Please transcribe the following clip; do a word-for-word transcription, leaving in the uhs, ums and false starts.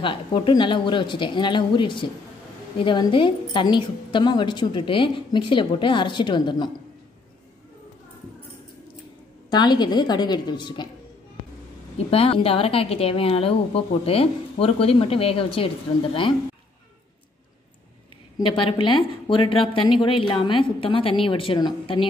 போட்டு நல்லா ஊற வச்சுட்டேன். இது நல்லா ஊறிடுச்சு. இதை வந்து தண்ணி சுத்தமாக வடித்து விட்டுட்டு மிக்சியில் போட்டு அரைச்சிட்டு வந்துடணும். தாளிக்கிறதுக்கு கடுகு எடுத்து வச்சுருக்கேன். இப்போ இந்த அவரைக்காய்க்கு தேவையான அளவு உப்பை போட்டு ஒரு கொதி மட்டும் வேக வச்சு எடுத்துகிட்டு வந்துடுறேன். இந்த பருப்பில் ஒரு ட்ராப் தண்ணி கூட இல்லாமல் சுத்தமாக தண்ணியை வடிச்சிடணும். தண்ணி.